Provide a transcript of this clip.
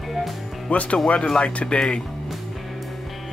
What's the weather like today?